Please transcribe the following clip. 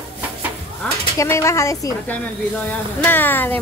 ¿Ah? ¿Qué me ibas a decir? Ya se me olvidó ya. Madre.